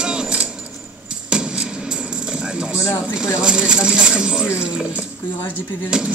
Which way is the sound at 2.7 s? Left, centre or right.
Left.